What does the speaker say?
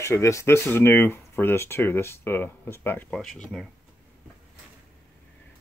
Actually, this is new for this too. This backsplash is new.